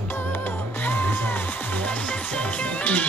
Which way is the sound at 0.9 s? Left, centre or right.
Left.